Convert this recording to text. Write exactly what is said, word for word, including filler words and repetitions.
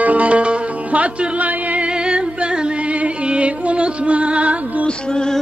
Hatırlayın beni, unutma dostum.